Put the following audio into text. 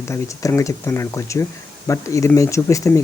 విచిత్రంగా చెప్తున్నాను అనుకోవచ్చు, బట్ ఇది మేము చూపిస్తే మీకు.